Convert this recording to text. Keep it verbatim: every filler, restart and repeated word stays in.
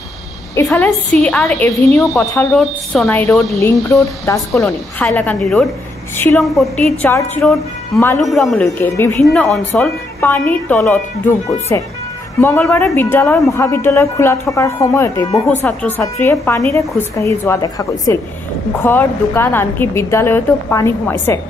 ইফালে C R Avenue, Kathal road, Sonai road, link road, Das colony, Hailakandi road, Shillongpatti, church road, মালুগ্ৰামলৈকে বিভিন্ন অঞ্চল পানীৰ তলত ডুব গৈছে। মঙলবাৰে বিদ্যালয় মহাবিদ্যালয় খোলা থকাৰ সময়তে বহু ছাত্ৰ ছাত্ৰীয়ে পানীৰে খোজকাঢ়ি যোৱা দেখা গৈছিল। ঘৰ, দোকান, আনকি বিদ্যালয়তো পানী সোমাইছে।